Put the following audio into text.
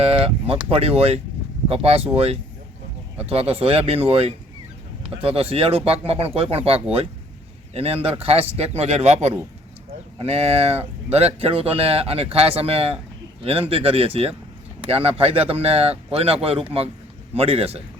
મગફળી હોય, કપાસ હોય અથવા તો સોયાબીન હોય અથવા તો શિયાળુ પાકમાં પણ કોઈ પણ પાક હોય, એની અંદર ખાસ ટેકનોઝેડ વાપરવું. અને દરેક ખેડૂતોને આની ખાસ અમે વિનંતી કરીએ છીએ કે આના ફાયદા તમને કોઈના કોઈ રૂપમાં મળી રહેશે.